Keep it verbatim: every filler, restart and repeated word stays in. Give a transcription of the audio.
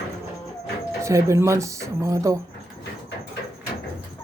Seven months ang mga to.